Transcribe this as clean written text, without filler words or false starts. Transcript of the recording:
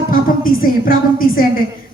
పాపం తీసేయి, పాపం తీసేయి అంటే.